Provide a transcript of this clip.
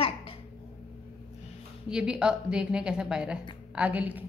ये भी देख लें कैसा बाहर है। आगे लिखें।